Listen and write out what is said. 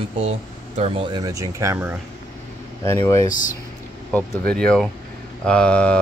Simple thermal imaging camera. Anyways, hope the video